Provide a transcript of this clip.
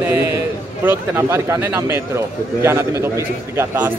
πρόκειται να πάρει κανένα μέτρο για να αντιμετωπίσει την κατάσταση.